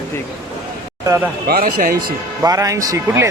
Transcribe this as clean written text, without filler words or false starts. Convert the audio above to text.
ठीक दादा. 1280. 1280. कुठले?